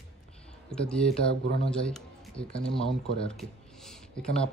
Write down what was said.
এটা দিয়ে এটা ঘোরানো যায়, এখানে মাউন্ট করে আর কি। এখানে।